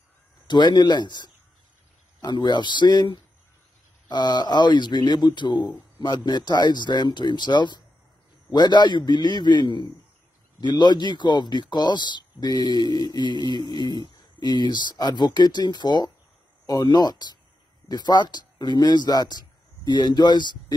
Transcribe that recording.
To any length. And we have seen how he's been able to magnetize them to himself. Whether you believe in the logic of the cause he is advocating for or not, the fact remains that he enjoys.